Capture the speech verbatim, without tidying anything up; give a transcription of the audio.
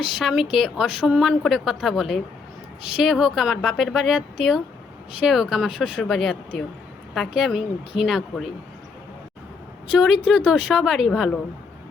স্বামীকে অসম্মান করে কথা বলে, সে হোক আমার বাপের বাড়ির আত্মীয়, সে হোক আমার শ্বশুর বাড়ির আত্মীয়, তাকে আমি ঘৃণা করি। চরিত্র তো সবারই ভালো।